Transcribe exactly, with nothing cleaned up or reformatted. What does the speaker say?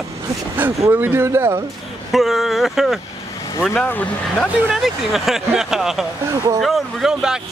What are we doing now? We're we're not we're not doing anything right now. Well, we're going we're going back.